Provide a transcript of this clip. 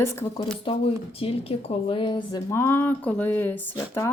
Диск використовують тільки коли зима, коли свята.